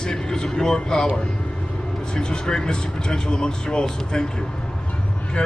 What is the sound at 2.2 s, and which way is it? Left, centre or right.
Speech, centre.